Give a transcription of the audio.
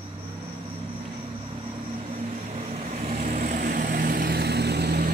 (no speech)